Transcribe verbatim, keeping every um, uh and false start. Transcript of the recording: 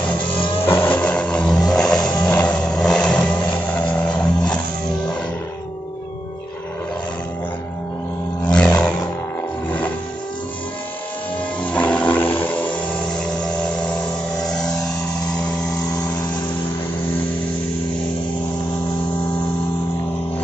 (no speech)